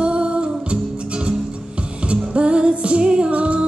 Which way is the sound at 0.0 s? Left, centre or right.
Right.